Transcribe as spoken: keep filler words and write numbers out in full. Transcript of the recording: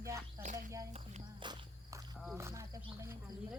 ยะตอนแรกย่ายังซื้อมา มาแต่พูดแล้วยังซื้อมา